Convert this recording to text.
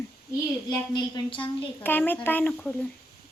ही black नेल paint चांगली आहे का? काय माहित, पाय ना खोलून.